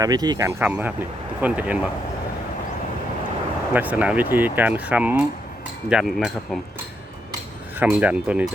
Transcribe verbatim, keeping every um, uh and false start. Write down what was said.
วิธีการค้ำนะครับนี่ทุกคนจะเห็นบ่ ลักษณะวิธีการค้ำ ยันนะครับผม ค้ำยันตัวนี้